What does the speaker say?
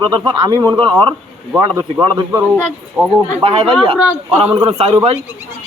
পর আমি মনে করেন ওর গলাটা ধরছি, গলাটা ধরছি পর ও বাহায় দাঁড়িয়া ওরা মনে করেন চাইরো ভাই।